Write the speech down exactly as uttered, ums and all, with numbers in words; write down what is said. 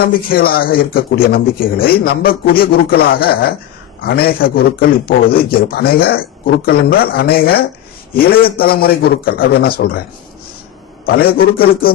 நம்பிக்கைகளாக இருக்கக்கூடிய நம்பிக்கைகளை நம்பக்கூடிய குருக்களாக அநேக குருக்கள் இப்பொழுது இங்கே இருப்ப- அநேக குருக்கள் என்றால் அநேக இளைய தலைமுறை குருக்கள் அப்படின்னு நான் சொல்றேன். பழைய குருக்களுக்கு.